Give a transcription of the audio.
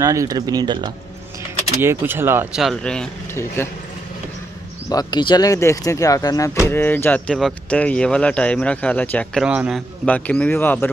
Litre भी नहीं डला। ये कुछ हालात चल रहे हैं, ठीक है। बाकी चलें देखते हैं क्या करना है। फिर जाते वक्त ये वाला टायर मेरा ख्याल है चेक करवाना है। बाकी मैं भी।